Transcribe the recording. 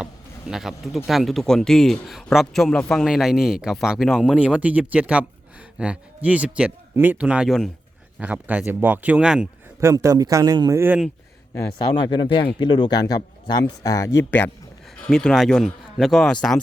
นะครับทุกๆท่านทุกๆคนที่รับชมรับฟังในไลน์นี้ก็ฝากพี่น้องเมื่อนี้วันที่ 27 ครับ นะ27 มิถุนายนนะครับก็จะบอกคิวงานเพิ่มเติมอีกครั้งหนึ่งมืออื่น สาวน้อยเพชรบ้านแพงปิดฤดูกาลครับ3 28 มิถุนายน แล้วก็